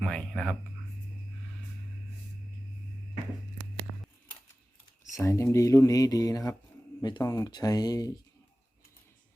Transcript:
ใหม่นะครับ สาย MD รุ่นนี้ดีนะครับ ไม่ต้องใช้